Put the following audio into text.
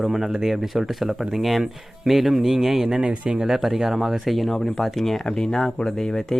ரொம்ப நல்லது அப்படின்னு சொல்லிட்டு சொல்லப்படுதுங்க. மேலும் நீங்கள் என்னென்ன விஷயங்களை பரிகாரமாக செய்யணும் அப்படின்னு பார்த்தீங்க அப்படின்னா குலதெய்வத்தை